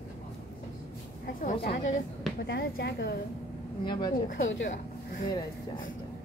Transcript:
还是我等下就加个你要不要 5克就好。你可以来加一下。